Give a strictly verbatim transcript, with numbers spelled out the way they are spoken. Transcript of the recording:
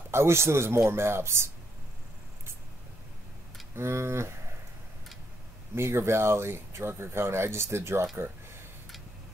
I wish there was more maps. Mm. Meager Valley, Drucker County. I just did Drucker.